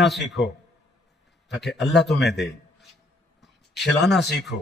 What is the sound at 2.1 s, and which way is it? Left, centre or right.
Speech, left.